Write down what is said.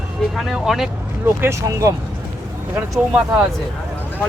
এখানে অনেক লোকের সঙ্গম, এখানে চৌমাথা আছে।